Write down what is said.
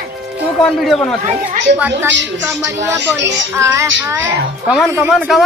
तू कौन वीडियो बनवत है? पतली कमरिया बोले आए हाय। कमन कमन कमन।